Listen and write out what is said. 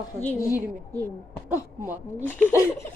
20. 20. 20. Qapma.